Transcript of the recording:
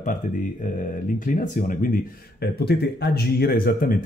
Parte dell'inclinazione, quindi potete agire esattamente.